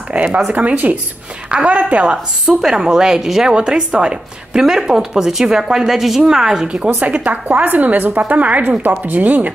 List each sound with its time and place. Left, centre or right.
0.1 s speech: right
2.4 s a woman's voice: centre
7.0 s speech: right
7.6 s speech: right
8.2 s speech: right